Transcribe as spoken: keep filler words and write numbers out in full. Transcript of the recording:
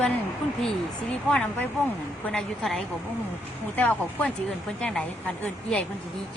วนคุณพี่สิริพรอำไพพงษ์นั่นเพิ่นอายุเท่าใดก็บ่ฮู้ฮู้แต่ว่าข้อยควรสิเอิ้นเพิ่นจั่งใดคันเอิ้นเอื้อยเพิ่นสิดีใจ